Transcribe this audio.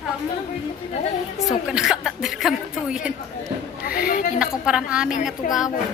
So, nakatakder kami tuyen. Inako param amin nga tugawan.